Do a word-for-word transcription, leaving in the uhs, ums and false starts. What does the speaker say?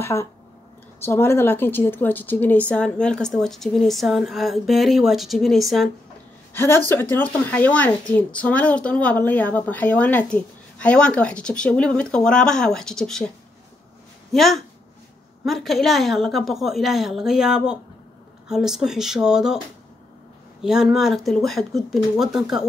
Soomaalida laakiin jidadka waa jajabinaysaan, meel kasta waa jajabinaysaan, beerihii waa jajabinaysaan. Hagaad u socotiin horta, ma xayawaanaad tihiin Soomaalida? Horta anigu waaba la yaababa, xayawaanaad tihiin. Xayawaanka wax jajabsha, weliba midka waraabaha wax jajabsha. Yaa marka Ilaahay ha laga baqo, Ilaahay ha laga yaabo, ha laisku xishoodo, yaan maaragtay lagu xadgudbin wadanka.